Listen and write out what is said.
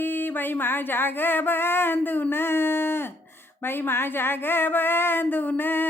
बाई माझ्या ग बंधून, बाई माझ्या ग बंधून.